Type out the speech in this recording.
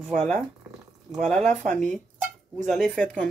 Voilà. Voilà la famille. Vous allez faire comme